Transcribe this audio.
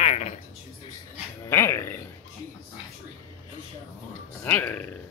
Let them choose their snack. Cheese, treat, Hillshire Farms.